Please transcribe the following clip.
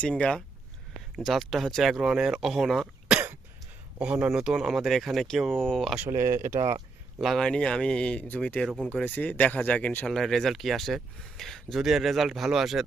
চিচিঙ্গা জাতটা হচ্ছে অ্যাগ্রোয়ানের অহনা। অহনা নতুন, আমাদের এখানে কেউ আসলে এটা লাগায়নি, আমি জমিতে রোপণ করেছি। দেখা যাক ইনশাল্লাহ রেজাল্ট কি আসে। যদি এর রেজাল্ট ভালো আসে।